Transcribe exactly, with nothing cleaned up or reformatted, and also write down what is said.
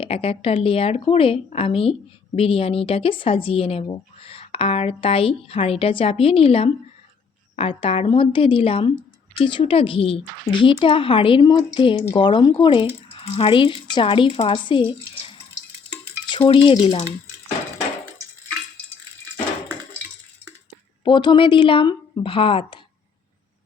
এক একটা লেয়ার করে আমি বিরিয়ানিটাকে সাজিয়ে নেব। আর তাই হাঁড়িটা চাপিয়ে নিলাম, আর তার মধ্যে দিলাম কিছুটা ঘি। ঘিটা হাঁড়ির মধ্যে গরম করে হাঁড়ির চারিপাশে ছড়িয়ে দিলাম। প্রথমে দিলাম ভাত।